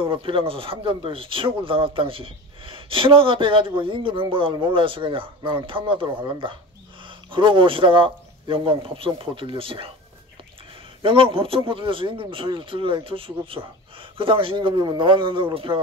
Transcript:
피랑가서 삼전도에서 치욕을 당할 당시 신하가 돼가지고 임금 행복을 몰라서 그냥 나는 탐나도록 할란다. 그러고 오시다가 영광 법성포 들렸어요. 영광 법성포 들려서 임금 소리를 들으려니 들 수가 없어. 그 당시 임금님은 남한산성으로 피해가.